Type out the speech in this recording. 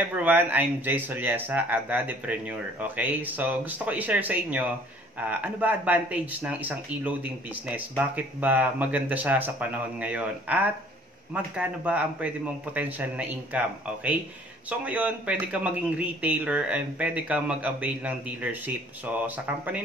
Everyone, I'm Jay Sollesa, a Daddypreneur. Okay? So, gusto ko i-share sa inyo, ano ba advantage ng isang e-loading business? Bakit ba maganda siya sa panahon ngayon? At magkano ba ang pwede mong potential na income? Okay? So, ngayon, pwede ka maging retailer and pwede ka mag-avail ng dealership. So, sa company